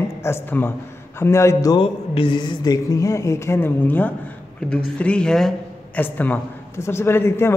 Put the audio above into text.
Asthma. हमने आज दो डिजीज़ देखनी है, एक है निमोनिया और दूसरी है अस्थमा। तो सबसे पहले देखते हैं।